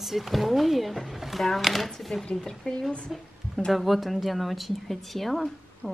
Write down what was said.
Цветное. Да, у меня цветной принтер появился. Да, вот он, где она очень хотела.